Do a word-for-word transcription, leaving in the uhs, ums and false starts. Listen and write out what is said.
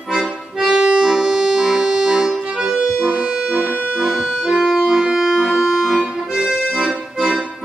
(no speech)